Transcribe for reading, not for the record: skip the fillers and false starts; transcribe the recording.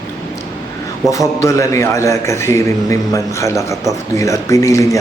Wa faddalani ala kathirin mimman khalaqa tafdila. At pinili niya